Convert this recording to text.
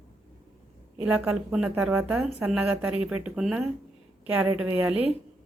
ఇలా కలుపుకున్న తర్వాత సన్నగా తరిగి పెట్టుకున్న క్యారెట్ వేయాలి.